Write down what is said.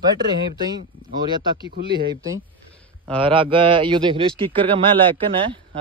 बैठ रहे हैं इब ताई, और या ताकी खुली है इब ताई। और आगे यो देख लो, इस किक्कर का मैं लायक है।